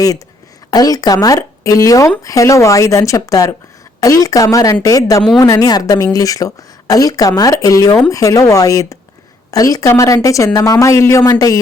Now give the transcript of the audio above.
అల్ comer ఇల్యోమ్ hello Wahid అని చెప్తారు. అల్ comer అంటే the moon అని అర్థం ఇంగ్లీష్లో. అల్ కమర్ ఇల్యోమ్ హెలో వాయిద్. అల్ కమర్ అంటే చందమామ, ఇల్యోమ్ అంటే.